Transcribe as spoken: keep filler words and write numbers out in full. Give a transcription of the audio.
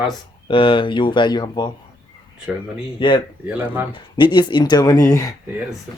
เออ you where you come from? Germany. Yes. Yellow man. This is in Germany. Yes.